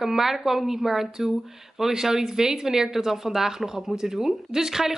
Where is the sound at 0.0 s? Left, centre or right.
Centre.